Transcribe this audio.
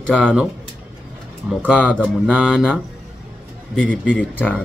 5 6 8 2 2 5.